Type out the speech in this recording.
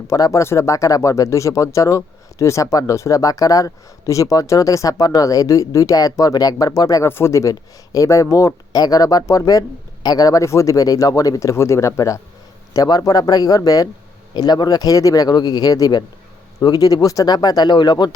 পড়ার পরে সূরা বাকারা পড়বেন 255, 256, সূরা বাকারার 255 থেকে 56 এই দুইটা আয়াত পড়বেন, একবার পড়বেন একবার ফু দিবেন। এইভাবে মোট 11 বার পড়বেন, 11 বারই ফু দিবেন, এই লবণের ভিতরে ফু দিবেন আপনারা। দেওয়ার পর আপনারা কী করবেন, এই লবণকে খেয়ে দিবেন, এক রোগীকে খেয়ে দিবেন। রোগী যদি বুঝতে না পারে তাহলে ওই লবণ।